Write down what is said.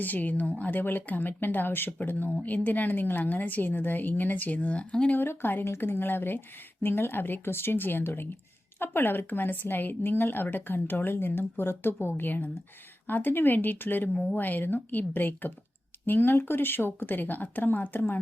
ചെയ്യുന്നു, അതേപോലെ കമ്മിറ്റ്മെൻറ്റ് ആവശ്യപ്പെടുന്നു, എന്തിനാണ് നിങ്ങൾ അങ്ങനെ ചെയ്യുന്നത്, ഇങ്ങനെ ചെയ്യുന്നത്, അങ്ങനെ ഓരോ കാര്യങ്ങൾക്ക് നിങ്ങൾ അവരെ ക്വസ്റ്റ്യൻ ചെയ്യാൻ തുടങ്ങി. അപ്പോൾ അവർക്ക് മനസ്സിലായി നിങ്ങൾ അവരുടെ കൺട്രോളിൽ നിന്നും പുറത്തു പോവുകയാണെന്ന്. അതിനു വേണ്ടിയിട്ടുള്ളൊരു മൂവായിരുന്നു ഈ ബ്രേക്കപ്പ്. നിങ്ങൾക്കൊരു ഷോക്ക് തരിക, അത്രമാത്രമാണ്.